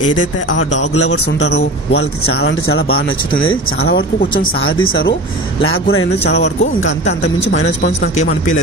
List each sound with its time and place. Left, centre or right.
0.1 s speech: left